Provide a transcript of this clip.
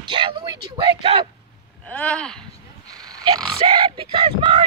Can't Luigi wake up? It's sad because Mario.